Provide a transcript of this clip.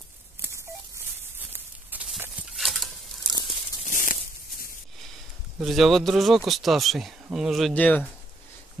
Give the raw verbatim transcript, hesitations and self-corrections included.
Друзья, вот дружок уставший, он уже